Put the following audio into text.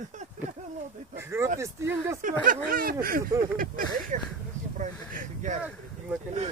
Rūpestingas koks. Reikia, kaip tu supranti, kai tu geras.